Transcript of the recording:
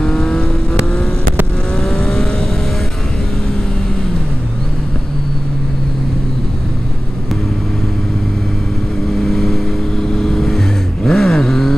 (no speech)